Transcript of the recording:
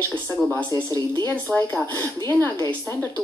Kas saglabāsies arī dienas laikā. Dienā gaisa temperatūra.